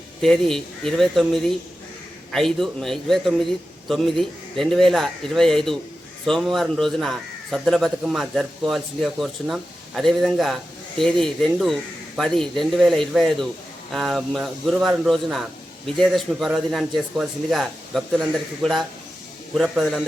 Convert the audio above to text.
తేదీ 29/9/2025 సోమవారం రోజున సద్దుల బతుకమ్మ జరుపుకోవాల్సిందిగా కోరుచున్నాం. అదేవిధంగా తేదీ 2/10/2025 గురువారం రోజున విజయదశమి పర్వదినాన్ని చేసుకోవాల్సిందిగా భక్తులందరికీ కూడా పుర ప్రజలందరికీ.